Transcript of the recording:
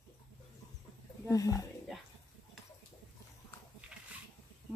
Ya saben, ya.